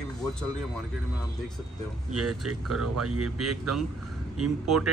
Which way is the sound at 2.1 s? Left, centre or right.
Right.